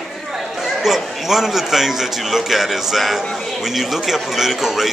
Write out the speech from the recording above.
Well, one of the things that you look at is that when you look at political race.